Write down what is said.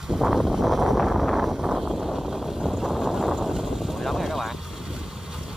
Bụi lắm nha các bạn.